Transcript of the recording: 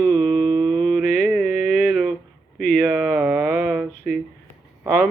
দূরের পিয়াসী।